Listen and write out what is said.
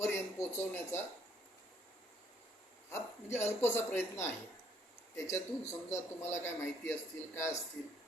पर्यंत पोचवण्याचा हा म्हणजे अल्पसा प्रयत्न आहे. त्याच्यातून समजा तुम्हाला काय माहिती असतील, काय असतील.